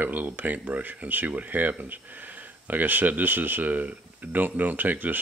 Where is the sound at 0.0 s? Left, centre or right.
Right.